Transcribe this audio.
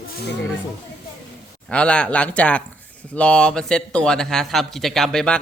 เอาละหลังจากรอมันเซ็ตตัวนะคะทำกิจกรรมไปมาก